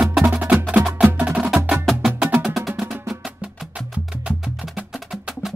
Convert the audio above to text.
(no speech)